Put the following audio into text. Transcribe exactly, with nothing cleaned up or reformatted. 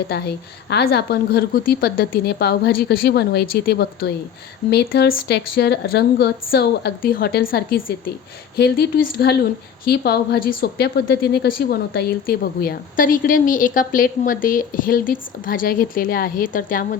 आहे. आज आपण घरगुती पद्धतीने पावभाजी कशी बनवायची ते बघतोय. मेथड्स, टेक्स्चर, रंग, चव अगदी हॉटेलसारखीच येते. हेल्दी ट्विस्ट घालून ही पावभाजी सोप्या पद्धतीने कशी बनवता येईल ते बघूया. तर इकडे मी एका प्लेटमध्ये हेल्दीच भाज्या घेतलेल्या आहेत. तर त्यामध्ये.